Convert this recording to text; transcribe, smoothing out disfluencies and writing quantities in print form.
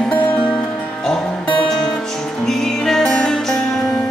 엉거주춤 미래를.